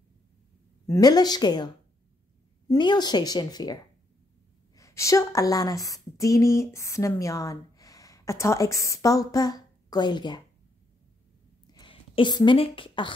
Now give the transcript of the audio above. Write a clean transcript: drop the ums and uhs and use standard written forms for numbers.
Milleadh scéil! Níl sé sin fíor. Seo a leanas daoine sna meáin atá ag spalpadh Gaeilge. Is minic a.